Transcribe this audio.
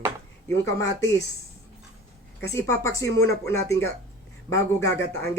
Yung kamatis. Kasi ipapaksiw muna po natin bago gagataan.